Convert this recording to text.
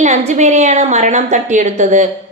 5 പേരെയാണ് മരണം തട്ടിയെടുത്തത്.